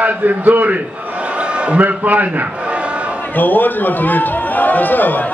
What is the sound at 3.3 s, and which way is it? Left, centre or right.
A man's voice, left.